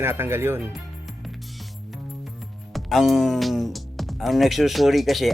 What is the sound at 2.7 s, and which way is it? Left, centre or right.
Speech, centre.